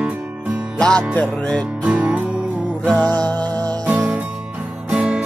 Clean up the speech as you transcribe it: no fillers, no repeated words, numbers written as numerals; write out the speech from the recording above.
La terra è dura.